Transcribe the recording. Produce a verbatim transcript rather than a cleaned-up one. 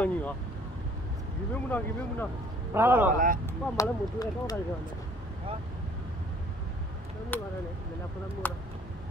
你啊，你们不那，你们不那，来了来，我买了木头来找他一个。啊，那你把这呢？那不能摸了。